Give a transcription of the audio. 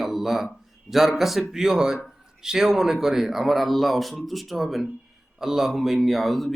আল্লাহ যার কাছে প্রিয় হয় সেও মনে করে আমার আল্লাহ অসন্তুষ্ট হবেন। আল্লাহুম্মা ইন্নী আউযু।